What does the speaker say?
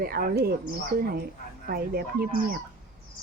ไปเอาเลขนี่คือให้ไปแบบเงียบๆ